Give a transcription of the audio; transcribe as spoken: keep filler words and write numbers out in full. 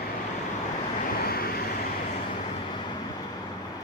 (no speech)